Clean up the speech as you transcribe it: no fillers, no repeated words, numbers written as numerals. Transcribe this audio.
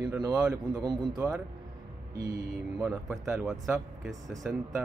Renovable.com.ar y bueno, después está el WhatsApp, que es 60